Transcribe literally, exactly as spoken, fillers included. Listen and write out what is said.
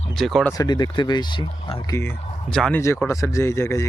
যে কটা সেটই দেখতে পেয়েছি আর কি, জানি যে কটা সেট যে এই জায়গায়।